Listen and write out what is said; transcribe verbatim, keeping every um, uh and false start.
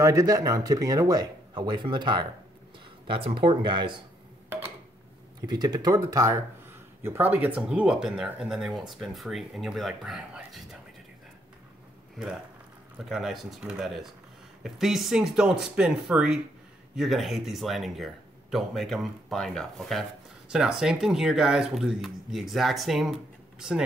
I did that. Now I'm tipping it away, away from the tire. That's important, guys. If you tip it toward the tire, you'll probably get some glue up in there, and then they won't spin free, and you'll be like, Brian, why did you tell me to do that? Look at that. Look how nice and smooth that is. If these things don't spin free, you're gonna hate these landing gear. Don't make them bind up, okay? So now, same thing here, guys. We'll do the, the exact same scenario.